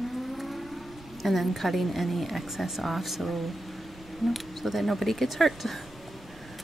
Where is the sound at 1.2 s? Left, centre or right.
Centre.